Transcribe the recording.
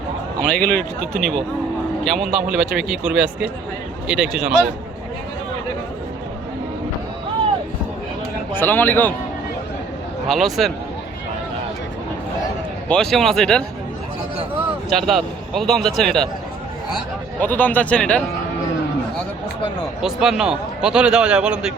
আমরা এগুলোর একটু তথ্য নিব, কেমন দাম হলে বেচা বিক্রি করবে আজকে, এটা একটু জানাবো। সালাম আলাইকুম, ভালো আছেন? বয়স কেমন আছে এটার? 4 দাঁত। কত দাম যাচ্ছেন এটা? কত দাম যাচ্ছেন এটার? 55। কত হলে দেওয়া যায় বলেন তো?